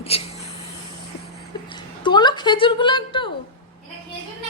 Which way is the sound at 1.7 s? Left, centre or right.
Centre.